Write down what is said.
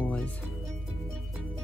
Was.